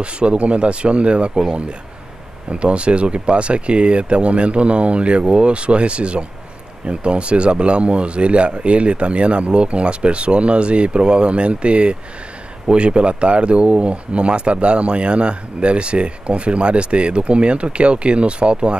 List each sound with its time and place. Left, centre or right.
0.0 s speech: right
2.5 s speech: right